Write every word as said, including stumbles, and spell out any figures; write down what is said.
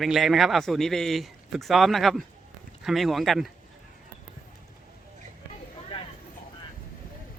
แรงๆนะครับ เอาสูตรนี้ไปฝึกซ้อมนะครับ ไม่หวงกัน